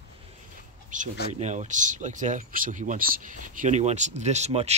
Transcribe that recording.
So right now it's like that. So he only wants this much.